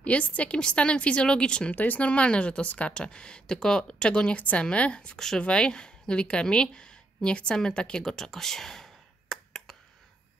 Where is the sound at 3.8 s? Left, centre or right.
Left.